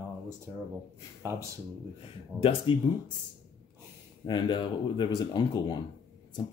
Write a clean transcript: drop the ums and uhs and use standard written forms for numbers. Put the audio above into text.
No, it was terrible. Absolutely fucking horrible. Dusty Boots. And there was an uncle one.